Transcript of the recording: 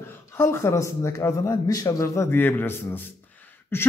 Halk arasındaki adına nişadır da diyebilirsiniz.